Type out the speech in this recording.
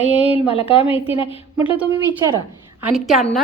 येईल, मला काय माहिती नाही. म्हटलं तुम्ही विचारा. आणि त्यांना.